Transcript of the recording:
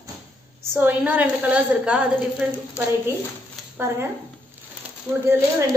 So இன்னும் ரெண்டு colours இருக்கா, அது டிஃப்ரெண்ட் வெரைட்டி பாருங்கள். உங்களுக்கு இதுலேயும் ரெண்டு.